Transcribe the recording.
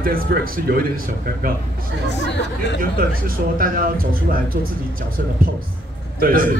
Dance break 是有一点小尴尬。是，因为原本是说大家要走出来做自己角色的 pose。对，是。